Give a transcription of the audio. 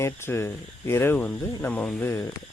நேற்று இரவு வந்து நம்ம வந்து